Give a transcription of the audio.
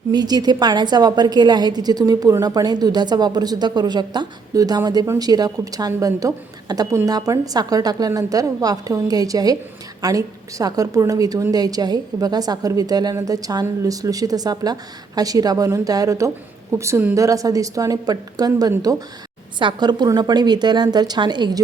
मी जिथे पाण्याचा वापर केला आहे तिथे तुम्ही पूर्णपणे दुधाचा वापरसुद्धा करू शकता. दुधामध्ये पण शिरा खूप छान बनतो. आता पुन्हा आपण साखर टाकल्यानंतर वाफ ठेवून घ्यायची आहे आणि साखर पूर्ण वितळून द्यायची आहे. हे बघा, साखर वितळल्यानंतर छान लुसलुशीत असा आपला हा शिरा बनवून तयार होतो. खूप सुंदर असा दिसतो आणि पटकन बनतो. साखर पूर्णपणे वितळल्यानंतर छान एकजीव.